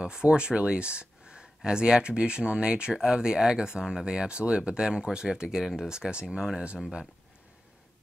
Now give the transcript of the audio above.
Force release as the attributional nature of the agathon, of the absolute. But then, of course, we have to get into discussing monism. But.